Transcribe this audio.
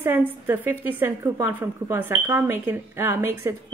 Cents, the 50-cent coupon from coupons.com makes it